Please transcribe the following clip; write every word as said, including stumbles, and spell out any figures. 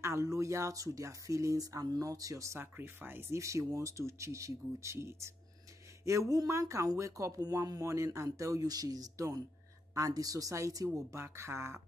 Are loyal to their feelings and not your sacrifice. If she wants to cheat, she go cheat. A woman can wake up one morning and tell you she is done, and the society will back her.